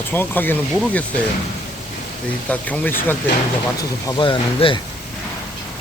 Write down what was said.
정확하게는 모르겠어요. 이따 경매 시간대에 이제 맞춰서 봐봐야 하는데.